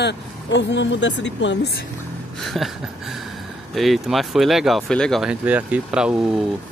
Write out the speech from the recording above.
Houve uma mudança de planos. Eita, mas foi legal, foi legal. A gente veio aqui para o.